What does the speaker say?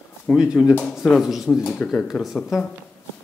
Увидите, у меня сразу же, смотрите, какая красота.